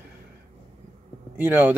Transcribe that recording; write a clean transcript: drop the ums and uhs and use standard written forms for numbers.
You know,